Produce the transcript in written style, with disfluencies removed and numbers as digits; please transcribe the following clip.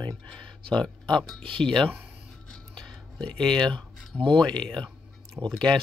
So up here, the air, more air, or the gas.